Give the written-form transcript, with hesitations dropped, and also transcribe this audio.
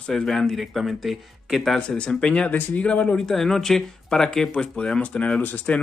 Ustedes vean directamente qué tal se desempeña. Decidí grabarlo ahorita de noche para que pues podamos tener la luz tenue.